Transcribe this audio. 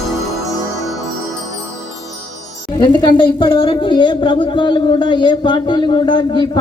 ఎందుకంటే ఇప్పటి వరకు ఏ ప్రభుత్వాలు కూడా, ఏ పార్టీలు కూడా ఈ